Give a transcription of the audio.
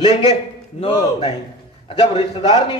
लेंगे? नो। नहीं। जब रिश्तेदार नहीं।